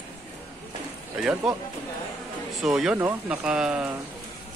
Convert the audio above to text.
Ayan po. So yun, no, naka